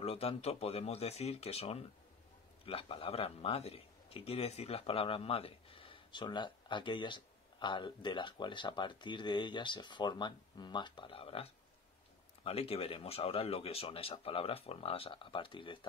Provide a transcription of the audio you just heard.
Por lo tanto, podemos decir que son las palabras madre. ¿Qué quiere decir las palabras madre? Son aquellas de las cuales a partir de ellas se forman más palabras, ¿vale? Que veremos ahora lo que son esas palabras formadas a partir de estas.